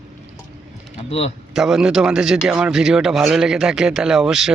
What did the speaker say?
তা বন্ধু, তোমাদের যদি আমার ভিডিওটা ভালো লেগে থাকে তাহলে অবশ্যই।